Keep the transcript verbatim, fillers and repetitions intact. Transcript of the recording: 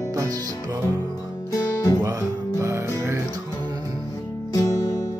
Passeport ou apparaîtront.